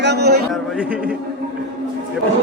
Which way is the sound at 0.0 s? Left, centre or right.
Right.